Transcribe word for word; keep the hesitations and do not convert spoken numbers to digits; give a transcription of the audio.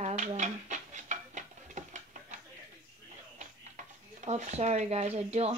Have them. Oh, sorry guys, I don't.